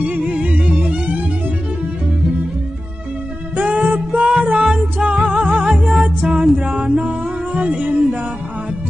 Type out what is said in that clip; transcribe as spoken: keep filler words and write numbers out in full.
Tebaran cahaya candra nan indah.